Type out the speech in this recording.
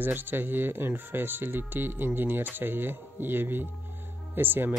चाहिए and facility engineer चाहिए, ये भी एशिया में।